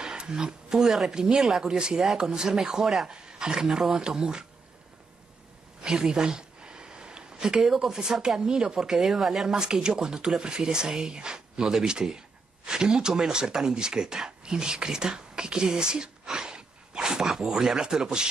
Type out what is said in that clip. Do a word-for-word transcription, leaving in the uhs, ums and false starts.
No pude reprimir la curiosidad de conocer mejor a, a la que me roba tu amor. Mi rival. La que debo confesar que admiro porque debe valer más que yo cuando tú la prefieres a ella. No debiste ir. Y mucho menos ser tan indiscreta. ¿Indiscreta? ¿Qué quiere decir? Ay, por favor, le hablaste de la oposición.